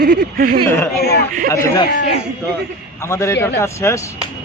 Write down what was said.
আচ্ছা যাক, তো আমাদের এটার কাজ শেষ।